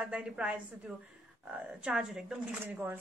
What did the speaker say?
लाग्दाखेरि प्रायः जस्तो त्यो चार्जहरू एकदम बिग्रिने गर्छ।